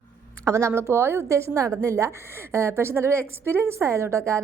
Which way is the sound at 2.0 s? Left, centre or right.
Right.